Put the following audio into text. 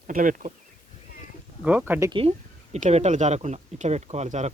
అట్లా పెట్టుకో. గో కడ్డికి ఇట్లా పెట్టాలి జారకుండా, ఇట్లా పెట్టుకోవాలి జారకుండా.